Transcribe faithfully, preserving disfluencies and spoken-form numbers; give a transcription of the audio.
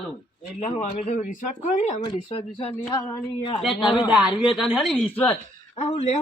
એટલે હું અમે તો રિશ્વત ખોરી, અમે રિશ્વત બિશ્વત નહીં આલવાની યાર. એટલે તમે દારૂ તને હે ને વિશ્વાસ. આ હું લે.